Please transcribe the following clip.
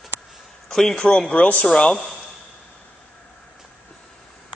Clean chrome grille surround.